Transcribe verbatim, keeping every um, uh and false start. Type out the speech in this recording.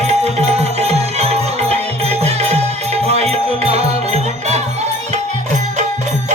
तुला माई तुला.